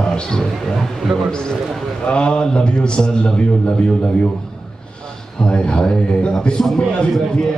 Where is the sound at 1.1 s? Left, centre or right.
Centre.